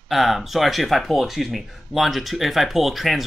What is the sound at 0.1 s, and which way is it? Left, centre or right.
Speech, centre.